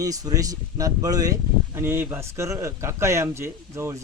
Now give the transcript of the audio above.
मी सुरेश नाथ बळवे आणि भास्कर काका आहे आमचे जवळचे.